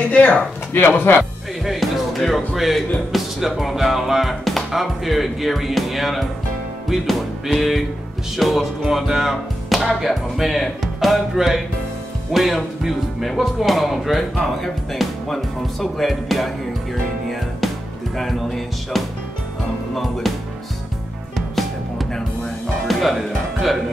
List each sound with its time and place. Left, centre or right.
0.1 s speech: left
0.7 s speech: left
1.6 s speech: centre
18.1 s speech: centre
21.4 s music: centre
22.8 s speech: centre